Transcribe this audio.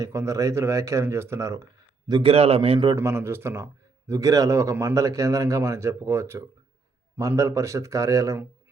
కొందరు రైతులు వ్యాఖ్యానం చేస్తున్నారు. దుగ్గిరాల మెయిన్ రోడ్డు మనం చూస్తున్నాం. దుగ్గిరాల ఒక మండల కేంద్రంగా మనం చెప్పుకోవచ్చు. మండల పరిషత్ కార్యాలయం.